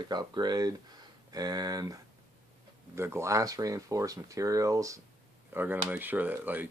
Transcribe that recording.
Upgrade, and the glass reinforced materials are going to make sure that